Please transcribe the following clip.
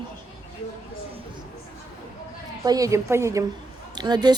Поедем, поедем. Надеюсь,